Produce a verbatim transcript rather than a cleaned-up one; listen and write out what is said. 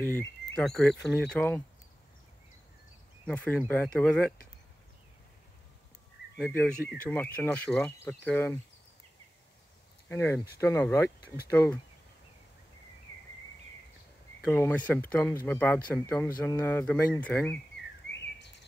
That great for me at all. Not feeling better with it. Maybe I was eating too much, I'm not sure. But um, anyway, I'm still not right. I'm still got all my symptoms, my bad symptoms, and uh, the main thing.